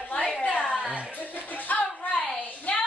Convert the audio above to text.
I like that. All right. Now.